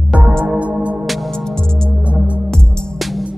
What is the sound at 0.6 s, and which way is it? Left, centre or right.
Music, right.